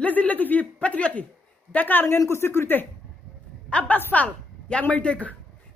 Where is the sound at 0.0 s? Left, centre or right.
Centre.